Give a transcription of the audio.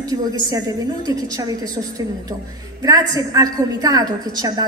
Tutti voi che siete venuti e che ci avete sostenuto. Grazie al comitato che ci ha dato.